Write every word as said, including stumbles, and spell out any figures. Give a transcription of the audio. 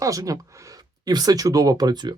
І все чудово працює.